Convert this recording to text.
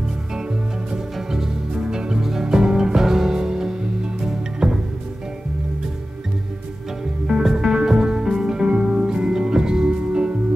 (no speech)